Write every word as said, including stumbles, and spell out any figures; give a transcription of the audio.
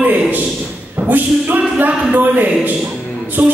Knowledge. We should not lack knowledge. So.